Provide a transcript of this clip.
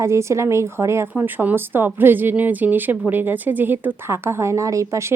সাজিয়েছিলাম, এই ঘরে এখন সমস্ত অপ্রয়োজনীয় জিনিসে ভরে গেছে, যেহেতু থাকা হয় না। আর এই পাশে।